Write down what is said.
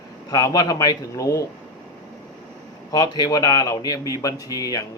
ถามว่าทำไมถึงรู้ เพราะเทวดาเหล่านี้มีบัญชีอย่าง